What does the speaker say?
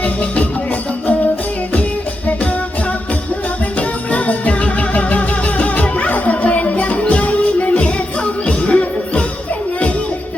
แม่ต้องมือให้ทีแต่ตามคำเพื่อเป็นกำลังใจ จะเป็นยังไงแม่แม่ชม แค่ไหน